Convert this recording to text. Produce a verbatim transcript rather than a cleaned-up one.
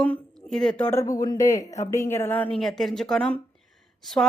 இது தொடர்பு உண்டு அப்படிங்கிறதெல்லாம் நீங்கள் தெரிஞ்சுக்கணும். சுவா.